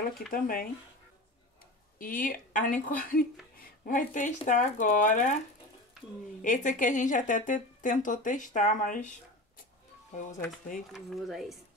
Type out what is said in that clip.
Aqui também. E a Nicole vai testar agora. Esse aqui a gente até tentou testar, mas... Vai usar esse daí? Vou usar esse.